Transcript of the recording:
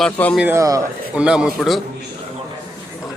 Platform మీద ఉన్నాము ఇప్పుడు.